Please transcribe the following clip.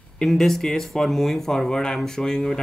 In this case, for moving forward, I am showing you.